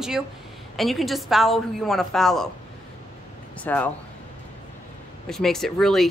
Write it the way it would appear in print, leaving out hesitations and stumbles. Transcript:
You, and you can just follow who you want to follow. So, which makes it really